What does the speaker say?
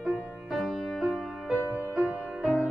(no speech)